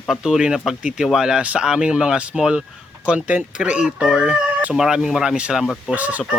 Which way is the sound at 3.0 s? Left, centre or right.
Right.